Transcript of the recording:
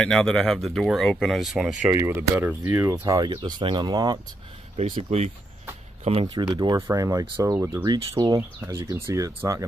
Now that I have the door open, I just want to show you with a better view of how I get this thing unlocked. Basically, coming through the door frame like so with the reach tool. As you can see, it's not going